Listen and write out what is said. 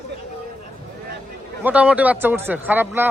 মোটামুটি বাচ্চা উঠছে, খারাপ না।